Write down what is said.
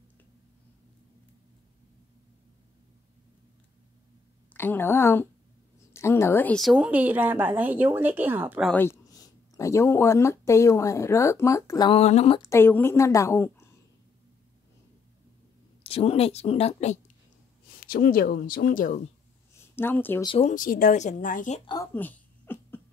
Ăn nữa không? Ăn nữa thì xuống đi ra, bà lấy vú lấy cái hộp rồi. Bà vú quên mất tiêu, rớt mất, lo nó mất tiêu, không biết nó đâu. Xuống đi, xuống đất đi. Xuống giường, xuống giường. Nó không chịu xuống, she doesn't like get off me.